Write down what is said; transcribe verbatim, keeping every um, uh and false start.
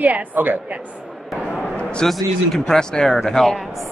Yes. Okay. Yes. So this is using compressed air to help. Yes.